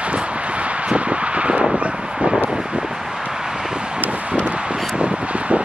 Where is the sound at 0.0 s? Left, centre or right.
Right.